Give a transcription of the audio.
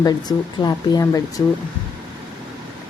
പഠിച്ചു, ക്ലാപ്പ് ചെയ്യാൻ പഠിച്ചു.